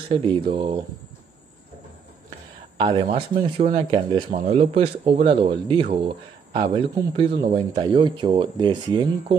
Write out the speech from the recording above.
Cedido. Además menciona que Andrés Manuel López Obrador dijo haber cumplido 98 de 100.